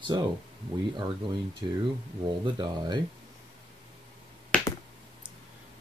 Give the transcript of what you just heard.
So we are going to roll the die.